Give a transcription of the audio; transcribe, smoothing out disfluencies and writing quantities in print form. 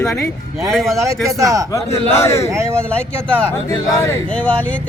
న్యాయవాదుల ఐక్యత, న్యాయవాదుల ఐక్యత. తేవాలి.